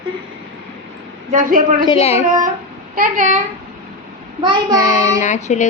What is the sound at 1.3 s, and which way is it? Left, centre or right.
Speech, right.